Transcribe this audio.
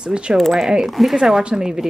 Which are white, because I watch so many videos.